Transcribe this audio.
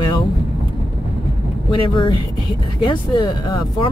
Well, whenever, I guess the